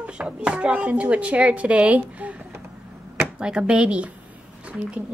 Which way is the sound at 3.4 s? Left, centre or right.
Centre.